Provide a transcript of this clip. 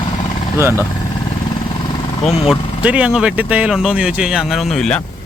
ഇത് കണ്ടോ. അപ്പം ഒത്തിരി അങ്ങ് വെട്ടിത്തേയിലുണ്ടോ എന്ന് ചോദിച്ചു കഴിഞ്ഞാൽ അങ്ങനെയൊന്നുമില്ല.